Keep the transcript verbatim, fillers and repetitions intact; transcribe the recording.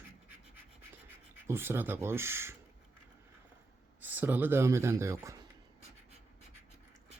Bu sırada boş. Sıralı devam eden de yok.